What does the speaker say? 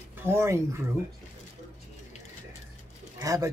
Pouring group have a